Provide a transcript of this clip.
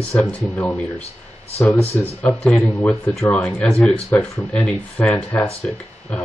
17 millimeters. So this is updating with the drawing, as you'd expect from any fantastic